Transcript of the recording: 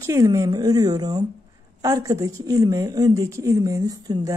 İki ilmeğimi örüyorum. Arkadaki ilmeği öndeki ilmeğin üstünden.